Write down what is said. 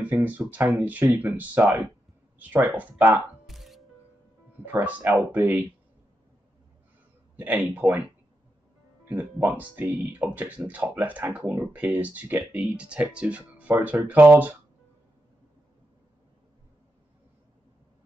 Things to obtain the achievement. So straight off the bat, you can press LB at any point once the object in the top left hand corner appears to get the detective photo card.